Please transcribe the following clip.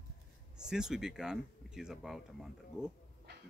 Since we began, which is about a month ago, we've